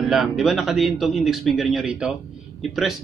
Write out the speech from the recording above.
Lang. Di ba nakadiin tong index finger nyo rito? I-press.